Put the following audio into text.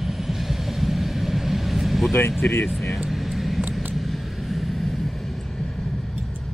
Куда интереснее.